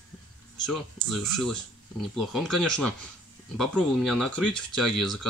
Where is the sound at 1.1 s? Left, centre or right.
Centre.